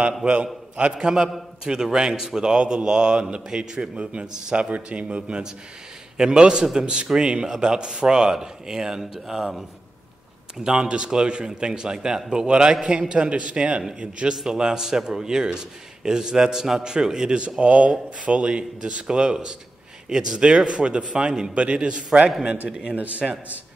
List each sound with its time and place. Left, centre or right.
0.2 s a man's voice: right
0.9 s a man's voice: centre
10.6 s a man's voice: centre
17.6 s a man's voice: right